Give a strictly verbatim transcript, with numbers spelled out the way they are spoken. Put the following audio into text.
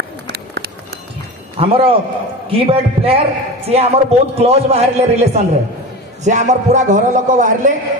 ଆମର keyboard player, ସିଏ ଆମର ବହୁତ କ୍ଲୋଜ ବାହାରିଲେ ରିଲେସନରେ, ସେ ଆମର ପୁରା ଘର ଲୋକ ବାହାରିଲେ।